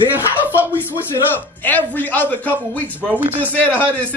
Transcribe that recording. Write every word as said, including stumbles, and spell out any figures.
Then how the fuck we switch it up every other couple weeks, bro? We just said one hundred.